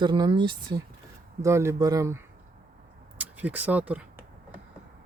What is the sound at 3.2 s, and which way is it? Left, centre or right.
Speech, centre.